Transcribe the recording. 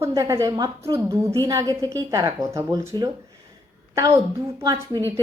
দেখা যায় মাত্র দুদিন আগে থেকেই তারা কথা বলছিল, তাও 2-5 মিনিটের।